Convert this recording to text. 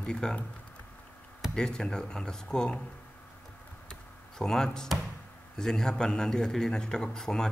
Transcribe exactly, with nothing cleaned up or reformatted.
Andika dest underscore format, then hapa ninaandika kile ninachotaka kuformat.